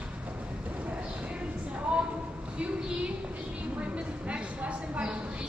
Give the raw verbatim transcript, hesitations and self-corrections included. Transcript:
Um, Q P is being written in the next lesson by three.